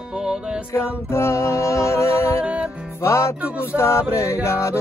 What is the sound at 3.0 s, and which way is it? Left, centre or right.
Music, left.